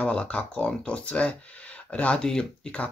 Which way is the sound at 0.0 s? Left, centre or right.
Left.